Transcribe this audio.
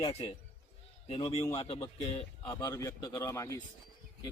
છે, તેનો બી હું આ તબક્કે આભાર વ્યક્ત કરવા માંગીશ કે.